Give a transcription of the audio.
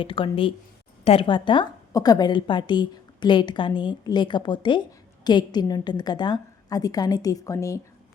పెట్టుకోండి. తర్వాత ఒక వెడల్పాటి ప్లేట్ కానీ లేకపోతే కేక్ టిన్ ఉంటుంది కదా, అది కానీ తీసుకొని.